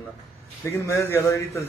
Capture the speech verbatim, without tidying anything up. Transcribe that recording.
لیکن میں زیادہ جیہڑی۔